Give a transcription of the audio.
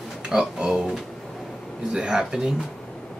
Uh-oh. Is it happening?